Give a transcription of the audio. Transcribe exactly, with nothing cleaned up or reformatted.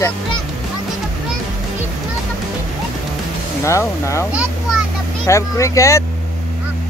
Under the branch is not a cricket. No, no. That one, the big Have one. Cricket?